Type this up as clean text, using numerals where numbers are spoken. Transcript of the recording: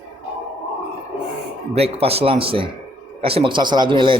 Breakfast, lunch eh. Kasi magsasarado nila.